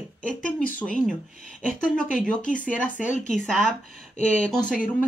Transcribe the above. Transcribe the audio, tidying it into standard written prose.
Este es mi sueño. Esto es lo que yo quisiera hacer, quizá conseguir un